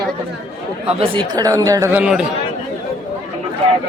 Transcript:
ವಾಪಸ್ ಈ ಕಡೆ ಒಂದೆರಡು ಅದ ನೋಡ್ರಿ.